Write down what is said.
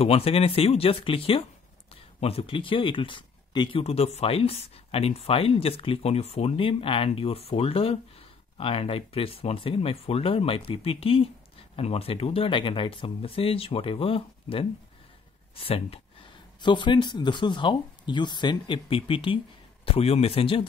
So once again I say you just click here. Once you click here, it will take you to the files, and in file just click on your phone name and your folder, and I press once again my folder, my PPT, and once I do that I can write some message, whatever, then send. So friends, this is how you send a PPT through your Messenger.